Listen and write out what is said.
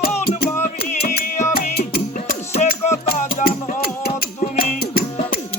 ভাবি আমি, সে কথা জানো তুমি।